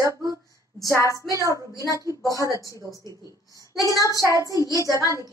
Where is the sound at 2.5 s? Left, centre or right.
Left.